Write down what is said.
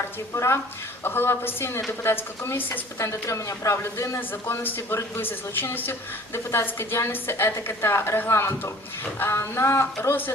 Партії «Пора», голова постійної депутатської комісії з питань дотримання прав людини, законності, боротьби зі злочинністю, депутатської діяльності, етики та регламенту. На розгляд